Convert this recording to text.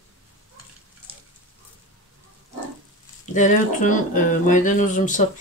Dereotum, maydanozum.